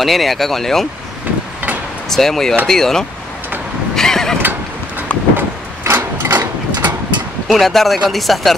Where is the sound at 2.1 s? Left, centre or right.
Centre.